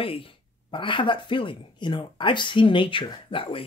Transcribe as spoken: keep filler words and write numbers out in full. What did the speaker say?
But I have that feeling, you know, I've seen nature that way.